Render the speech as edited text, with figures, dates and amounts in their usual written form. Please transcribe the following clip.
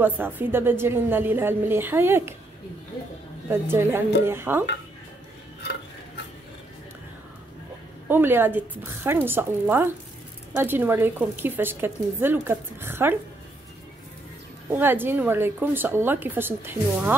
وصافي دابا ديري لنا ليلها المليحه ياك، ديري لها المليحه وملي غادي تبخر ان شاء الله غادي نوريكم كيفاش كتنزل وكتبخر، وغادي نوريكم ان شاء الله كيفاش نطحنوها.